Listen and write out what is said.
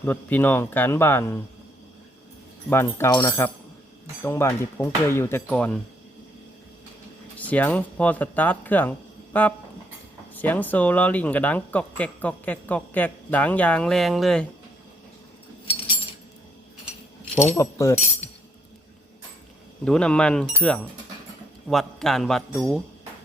รถพี่น้องการบ้าน บ้านเก่านะครับ ตรงบ้านที่ผมเคยอยู่แต่ก่อน เสียงพอสตาร์ทเครื่องปั๊บ เสียงโซลอลิงกระดังกอกแกกกอกแกกกอกแกกดังอย่างแรงเลย ผมก็เปิด ดูน้ำมันเครื่อง วัดการวัดดู